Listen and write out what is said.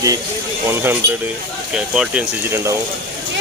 100 ഒക്കെ ക്വാളിറ്റി അനുസരിച്ചിട്ടുണ്ടാവും.